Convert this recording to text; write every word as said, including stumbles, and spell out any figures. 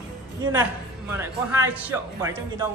Như này mà lại có hai triệu bảy trăm nghìn đồng.